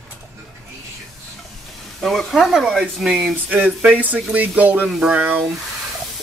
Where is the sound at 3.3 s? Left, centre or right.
Right.